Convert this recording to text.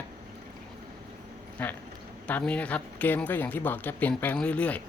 ตามนี้นะครับ เกมก็อย่างที่บอกจะเปลี่ยนแปลงเรื่อยๆ